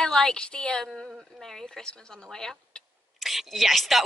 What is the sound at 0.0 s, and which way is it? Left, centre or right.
Speech, centre.